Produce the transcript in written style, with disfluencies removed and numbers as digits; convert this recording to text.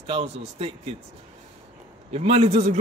Council state kids. If money doesn't.